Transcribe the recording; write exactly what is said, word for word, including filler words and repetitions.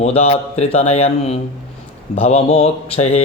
ముదాత్రితనయన్ భవమోక్షహే.